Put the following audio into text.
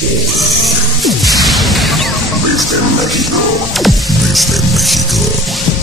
Desde México. Desde México.